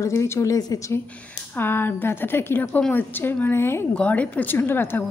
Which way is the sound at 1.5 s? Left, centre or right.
Left.